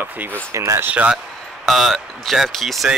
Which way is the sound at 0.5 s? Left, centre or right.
Right.